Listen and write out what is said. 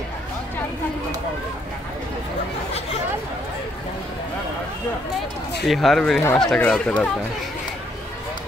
ये हर बार हम टकराते रहते हैं।